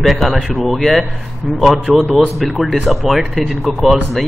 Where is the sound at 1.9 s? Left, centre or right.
Centre.